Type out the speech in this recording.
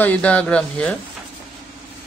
A diagram here.